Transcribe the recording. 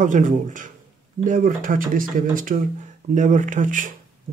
Volt. Never touch this capacitor, never touch.